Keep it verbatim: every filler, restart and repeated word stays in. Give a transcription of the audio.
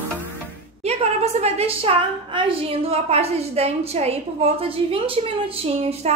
E agora você vai deixar agindo a pasta de dente aí por volta de vinte minutinhos, tá?